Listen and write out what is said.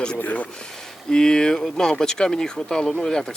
Піддержувати його. І одного бачка мені хватало, ну, як так.